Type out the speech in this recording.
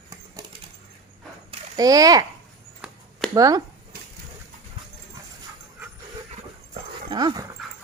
เต้ เบิ้ง เอา